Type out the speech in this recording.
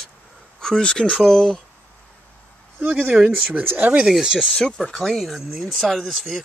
Cruise control. Look at their instruments. Everything is just super clean on the inside of this vehicle.